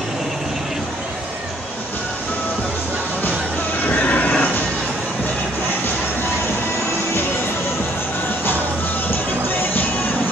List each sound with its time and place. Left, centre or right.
3.8 s vehicle: left